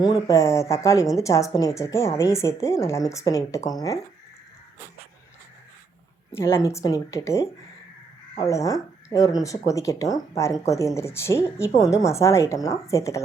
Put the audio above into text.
3 தக்காளி வந்து சாஸ் பண்ணி வச்சுருக்கேன். அதையும் சேர்த்து நல்லா மிக்ஸ் பண்ணி விட்டுக்கோங்க. நல்லா மிக்ஸ் பண்ணி விட்டுட்டு அவ்வளோதான். ஒரு நிமிஷம் கொதிக்கட்டும். பாருங்கள், கொதி வந்துருச்சு. இப்போ வந்து மசாலா ஐட்டம்லாம் சேர்த்துக்கலாம்.